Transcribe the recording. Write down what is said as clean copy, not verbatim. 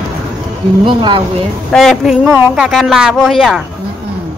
Bingung lawuhe. Bingung kakean lawuh ya. Heeh.